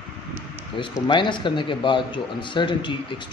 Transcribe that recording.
तो इसको माइनस करने के बाद जो अनसर्टेनिटी x।